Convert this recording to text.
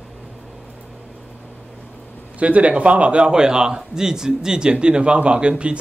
所以这两个方法都要会哈，Z 值 Z 检定的方法跟 P。